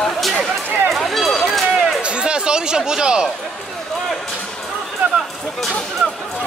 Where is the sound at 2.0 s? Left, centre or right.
Centre.